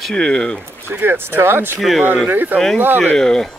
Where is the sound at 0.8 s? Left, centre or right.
Right.